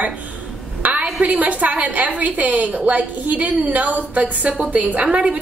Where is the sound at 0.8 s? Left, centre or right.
Right.